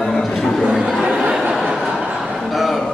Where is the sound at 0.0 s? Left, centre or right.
Centre.